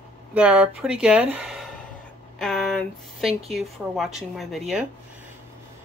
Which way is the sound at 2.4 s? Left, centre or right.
Centre.